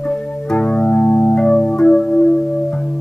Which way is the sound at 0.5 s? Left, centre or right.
Left.